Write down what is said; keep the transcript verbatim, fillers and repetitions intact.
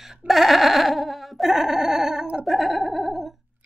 Bah, bah, bah.